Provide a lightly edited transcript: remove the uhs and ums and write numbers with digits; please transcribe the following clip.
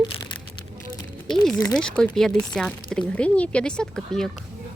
І зі знижкою 53 гривні 50 копійок.